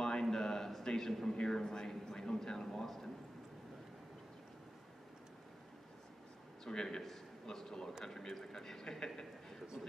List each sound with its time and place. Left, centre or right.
0.0 s a sound: centre
6.6 s a man's voice: centre
7.0 s a man's voice: centre
9.8 s speech: centre